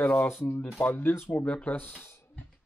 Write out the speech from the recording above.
Er der sådan lidt, bare en lille smule mere plads.